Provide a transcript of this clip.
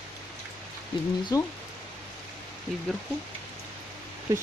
И внизу, и вверху. То есть